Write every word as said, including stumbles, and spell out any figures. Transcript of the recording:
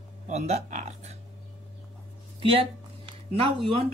On the arc. Clear? Now we want